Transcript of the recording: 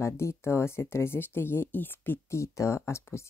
Dită, se trezește, e ispitită, a spus.